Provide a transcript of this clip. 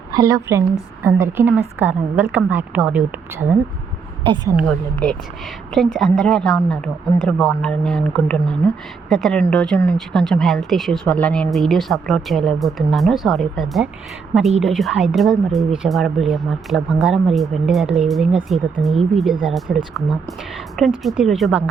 Hello friends, అందరికీ నమస్కారం. Welcome back to our YouTube channel SN Gold Updates. Friends, అందరూ ఎలా ఉన్నారు? అందరూ బాగున్నారని అనుకుంటున్నాను. గత 2 రోజుల నుంచి కొంచెం హెల్త్ ఇష్యూస్ వల్ల నేను వీడియోస్ అప్లోడ్ చేయలేకపోతున్నాను. Sorry for that. మరి ఈరోజు హైదరాబాద్ మరియు విజయవాడ బులియన్ మార్కెట్లో బంగారం మరియు వెండి ధరలు ఏ విధంగా సేల్ అవుతున్నాయి, ఈ వీడియో ద్వారా తెలుసుకుందాం. ఫ్రెండ్స్, ప్రతిరోజు బంగారం.